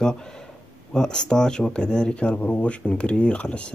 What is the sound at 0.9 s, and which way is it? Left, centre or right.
Speech, centre.